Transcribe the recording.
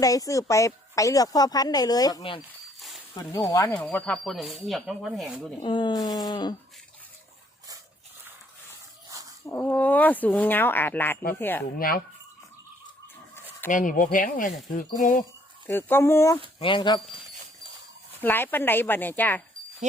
ได้ซื้อไปไปเลือกพ่อพันธุ์ได้เลย ครับแม่นขึ้นอยู่หวานเนี่ยผมว่าทับคนเนี่ยเงียบจังคนแห้งดูนี่ โอ้สูงเงาอาดลาดนี่เท่ สูงเงาแม่นี่บ่แพงแม่นี่ถือกูมู ถือก็มู แม่นครับ หลายปันไดบัดเนี่ยจ้า